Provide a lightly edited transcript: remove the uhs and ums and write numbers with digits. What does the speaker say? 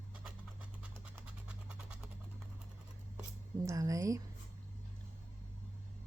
Dalej.